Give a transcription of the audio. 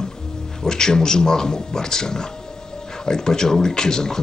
որ չեմ ուզում աղմուկ բարձրանա։ Այդ պատճառով էլ քեզ եմ։